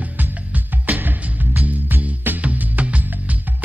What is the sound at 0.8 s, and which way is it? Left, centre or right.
Music, right.